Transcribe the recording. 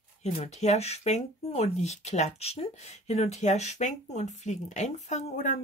Hin und her schwenken und nicht klatschen, hin und her schwenken und Fliegen einfangen oder